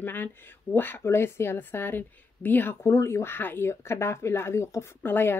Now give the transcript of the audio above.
Macaan, wax culaysayaa la saarin, biyaha kulul iyo waxaa iyo ka dhaaf ilaa adiga qof dhalayaa.